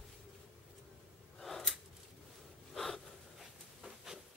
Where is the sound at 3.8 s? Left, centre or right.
Centre.